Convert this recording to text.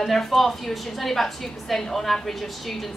And there are far fewer students, only about 2% on average of students.